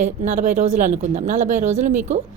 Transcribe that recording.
40 రోజులు అనుకుందాం. 40 రోజులు మీకు.